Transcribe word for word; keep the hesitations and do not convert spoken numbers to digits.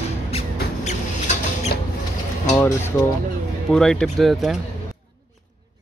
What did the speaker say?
और इसको पूरा ही टिप दे देते हैं।